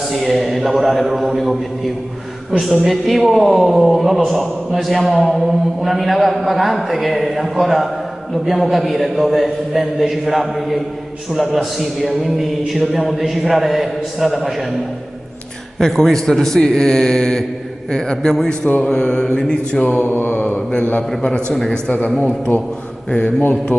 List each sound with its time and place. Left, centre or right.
0.1 s a man's voice: centre
15.8 s a man's voice: centre
20.1 s a man's voice: left